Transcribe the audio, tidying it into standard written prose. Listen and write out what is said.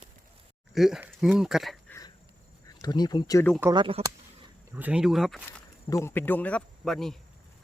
เออยุงกัด ตอนนี้ผมเจอดงเกาลัดแล้วครับ เดี๋ยวจะให้ดูนะครับ ดงเป็นดงนะครับบัดนี้